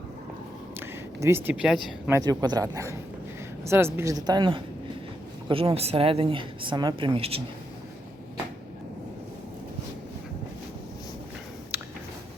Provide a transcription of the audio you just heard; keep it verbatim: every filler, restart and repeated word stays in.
двісті п'ять метрів квадратних. Зараз більш детально покажу вам всередині саме приміщення.